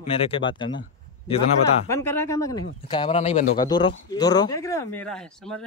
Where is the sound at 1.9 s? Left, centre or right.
Centre.